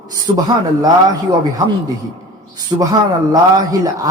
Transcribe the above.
সুবহানাল্লাহি ওয়া বিহামদিহি, সুবহানাল্লাহিল।